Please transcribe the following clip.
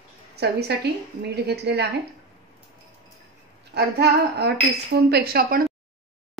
चवीसाठी मीठ घेतलेलं आहे. अर्धा टीस्पूनपेक्षा पण.